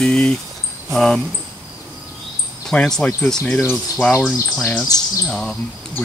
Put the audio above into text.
See plants like this, native flowering plants,